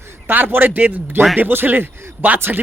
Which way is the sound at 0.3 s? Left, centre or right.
Right.